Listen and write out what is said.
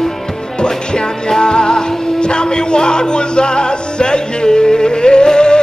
But can ya tell me what was I saying?